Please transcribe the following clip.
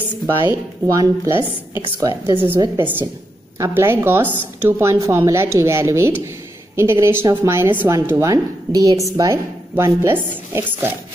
By 1 plus x square. This is your question. Apply Gauss 2-point formula to evaluate integration of minus 1 to 1 dx by 1 plus x square.